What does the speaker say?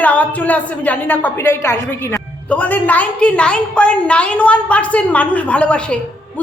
আওয়াজ চলে আসছে, আমি জানি না কপিরাইট আসবে কি না। তোমাদের 99.91% মানুষ ভালোবাসে।